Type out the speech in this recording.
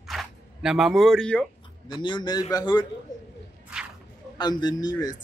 Na Mamorio. The new neighborhood. I'm the newest.